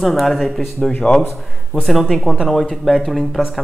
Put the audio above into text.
Análises aí para esses dois jogos. Você não tem conta na 8bet, o link para as